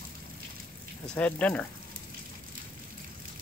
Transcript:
Has had dinner.